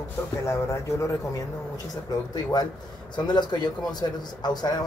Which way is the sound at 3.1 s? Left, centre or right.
Left.